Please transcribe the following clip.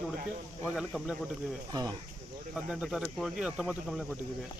ಹುಡುಕಿ ಹೋಗಿ ಅಲ್ಲಿ ಕಂಪ್ಲೇಂಟ್ ಕೊಟ್ಟಿದ್ದೀವಿ. 18 ತಾರೀಕು ಹೋಗಿ 19 ಕಂಪ್ಲೇಂಟ್ ಕೊಟ್ಟಿದ್ದೀವಿ.